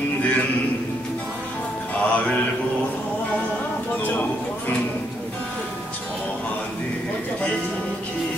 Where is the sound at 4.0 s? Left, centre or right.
Left.